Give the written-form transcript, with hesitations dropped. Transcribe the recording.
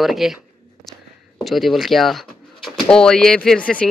Over के चौथी ball किया और ये फिर से।